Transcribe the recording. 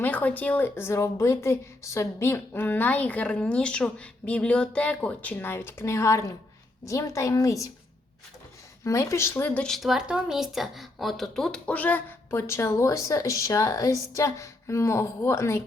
Ми хотіли зробити собі найгарнішу бібліотеку чи навіть книгарню. Дім таємниць. Ми пішли до четвертого місця. От тут уже почалося щастя мого.